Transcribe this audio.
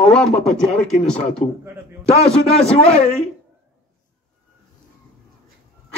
عوام به په تیاره کې نه ساتو. تاسو داسې وایئ.